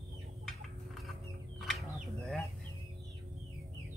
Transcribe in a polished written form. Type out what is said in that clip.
Top of that.